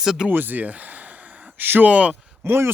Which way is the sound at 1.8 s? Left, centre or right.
Right.